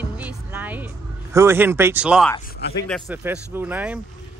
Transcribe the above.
Beach Life. Hua Hin Beach Life. I think that's the festival name.